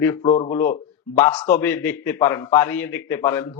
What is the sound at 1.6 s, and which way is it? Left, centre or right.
A man's voice, centre.